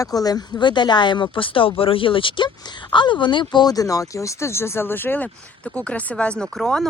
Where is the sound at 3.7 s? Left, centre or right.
Left.